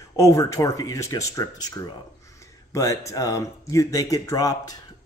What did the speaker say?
Over torque it, you're just going to strip the screw out. But they get dropped.